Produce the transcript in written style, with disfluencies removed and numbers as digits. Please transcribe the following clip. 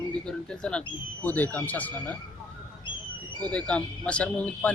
रुंदीकरण केलं ना, खोदय काम शासनानं, ते खोदय काम मशानभूमीत पाणी.